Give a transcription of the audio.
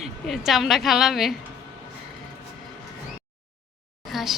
চামড়া খালামে। হাসি।